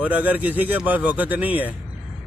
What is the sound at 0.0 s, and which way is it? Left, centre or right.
Speech, right.